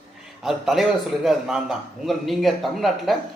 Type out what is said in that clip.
அது தலைவரை சொல்லியிருக்க, அது நான் தான். நீங்கள் தமிழ்நாட்டில்.